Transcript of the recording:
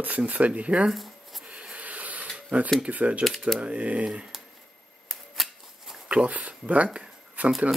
What's inside here? I think it's just a cloth bag, something like